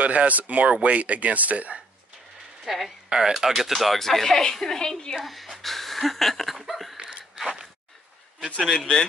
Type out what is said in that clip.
It has more weight against it. Okay. All right, I'll get the dogs again. Okay, thank you. It's an adventure.